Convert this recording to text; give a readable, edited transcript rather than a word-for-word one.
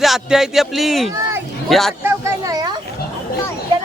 आत्या आहे ती आपली. या. काय नाही हा?